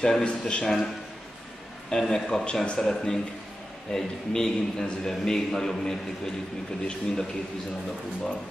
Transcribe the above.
Természetesen ennek kapcsán szeretnénk egy még intenzívebb, még nagyobb mértékű együttműködést mind a két vízilabdaklubbal.